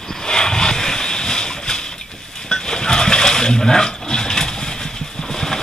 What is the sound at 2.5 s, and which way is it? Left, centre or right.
Water, left.